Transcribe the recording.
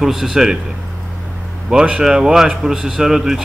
Proseserê te. Baş e, wa heşt prosesera tu.